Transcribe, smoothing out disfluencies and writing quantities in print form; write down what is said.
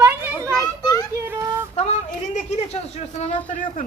Diyorum. Tamam, elindekiyle çalışıyorsun, anahtarı yok onun.